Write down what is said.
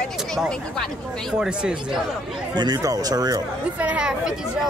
About 46-0. Give me your thoughts. Hurry up. We finna have 50-0.